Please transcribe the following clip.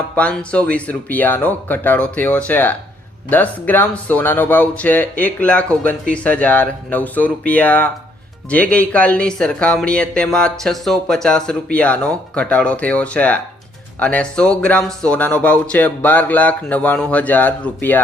520 રૂપિયાનો ઘટાડો થયો છે. 10 ગ્રામ સોનાનો ભાવ છે 1,29,900 રૂપિયા, જે ગઈકાલની સરખામણીએ તેમાં 650 રૂપિયાનો ઘટાડો થયો છે અને 100 ગ્રામ સોનાનો ભાવ છે 12,99,000 રૂપિયા.